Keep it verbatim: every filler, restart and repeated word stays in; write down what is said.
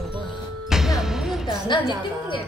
안 먹는다. 난 니 때문에.